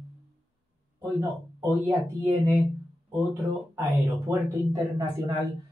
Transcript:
Hoy no, hoy ya tiene otro aeropuerto internacional.